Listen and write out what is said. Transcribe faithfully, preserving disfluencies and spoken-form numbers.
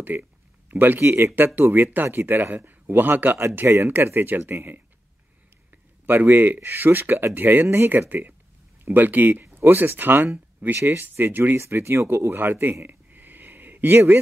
बल्कि एक तत्ववेत्ता की तरह वहां का अध्ययन करते चलते हैं। पर वे शुष्क अध्ययन नहीं करते, बल्कि उस स्थान विशेष से जुड़ी स्मृतियों को उघाड़ते हैं। ये वे।